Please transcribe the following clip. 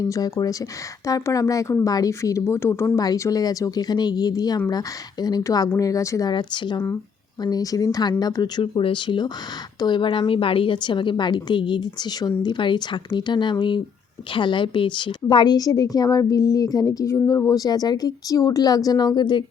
Enjoy করেছে। তারপর আমরা এখন বাড়ি ফিরবো। টোটন বাড়ি চলে গেছে, ওকে এখানে এগিয়ে দিয়ে আমরা এখানে একটু আগুনের কাছে দাঁড়াচ্ছিলাম। মানে সেদিন ঠান্ডা প্রচুর পড়েছিল। তো এবার আমি বাড়ি যাচ্ছি, আমাকে বাড়িতে এগিয়ে দিচ্ছে সন্দীপ। আর এই ছাঁকনিটা না আমি খেলায় পেয়েছি। বাড়ি এসে দেখি আমার বিল্লি এখানে কি সুন্দর বসে আছে, আর কি কিউট লাগছে না ওকে দেখতে।